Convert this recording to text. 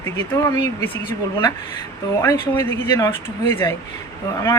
গিয়ে তো আমি বেশি কিছু বলবো না। তো অনেক সময় দেখি যে নষ্ট হয়ে যায়। তো আমার।